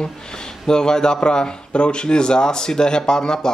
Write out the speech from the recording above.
Não vai dar pra utilizar se der reparo na placa.